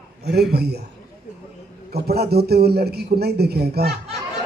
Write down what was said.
अरे भैया, कपड़ा धोते हुए लड़की को नहीं देखे हैं का?